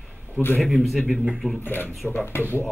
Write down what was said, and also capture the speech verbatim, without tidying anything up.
Bu da hepimize bir mutluluk verdi. Sokakta bu.